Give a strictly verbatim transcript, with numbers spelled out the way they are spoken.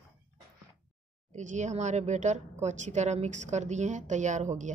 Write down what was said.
लीजिए, हमारे बैटर को अच्छी तरह मिक्स कर दिए हैं, तैयार हो गया।